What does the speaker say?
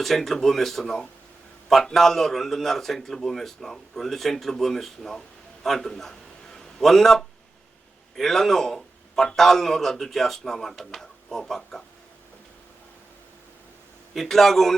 సెంట్లు భూమి ఇస్తున్నాం, పట్టణాల్లో 2.5 సెంట్లు భూమి ఇస్తున్నాం, 2 సెంట్లు భూమి ఇస్తున్నాం అంటున్నారు. ఉన్న ఇళ్లను పట్టాలను రద్దు చేస్తున్నాం అంటున్నారు ఓ పక్క. ఇట్లాగ.